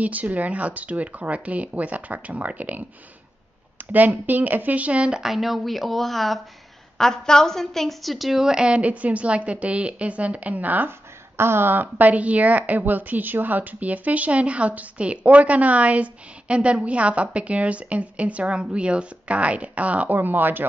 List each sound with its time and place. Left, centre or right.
0.0 s speech: right
3.9 s speech: right
5.2 s speech: centre
7.0 s a woman's voice: centre
8.6 s speech: right
11.3 s speech: right
20.2 s speech: right